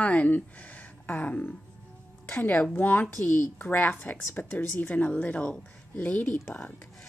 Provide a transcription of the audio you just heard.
Fun, kind of wonky graphics, but there's even a little ladybug.